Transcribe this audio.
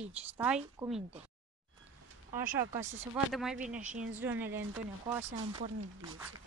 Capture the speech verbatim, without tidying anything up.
Aici, stai cu minte. Așa, ca să se vadă mai bine și în zonele întunecoase, am pornit biuțul.